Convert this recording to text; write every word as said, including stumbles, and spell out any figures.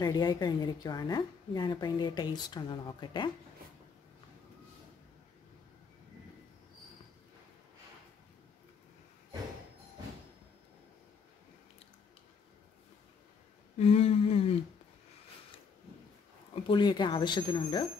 റെഡിയായി കഴിഞ്ഞിരിക്കുവാണ്. ഞാനിപ്പോൾ അതിന്റെ ടേസ്റ്റ് ഒന്ന് നോക്കട്ടെ. പുളിയൊക്കെ ആവശ്യത്തിനുണ്ട്.